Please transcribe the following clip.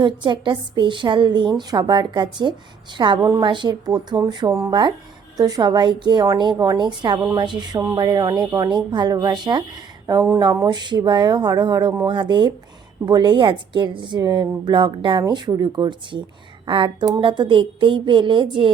হচ্ছে একটা স্পেশাল দিন সবার কাছে, শ্রাবণ মাসের প্রথম সোমবার। তো সবাইকে অনেক অনেক শ্রাবণ মাসের সোমবারের অনেক অনেক ভালোবাসা এবং নমঃ শিবায়, হর হর মহাদেব বলেই আজকের ব্লগটা আমি শুরু করছি। আর তোমরা তো দেখতেই পেলে যে।